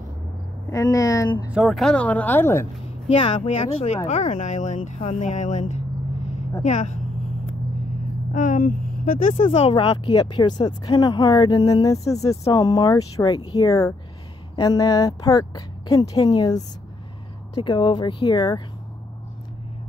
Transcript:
And then... So we're kind of on an island. Yeah, we actually are an island on the island. Yeah. But this is all rocky up here, so it's kind of hard. And then this is just all marsh right here. And the park continues to go over here.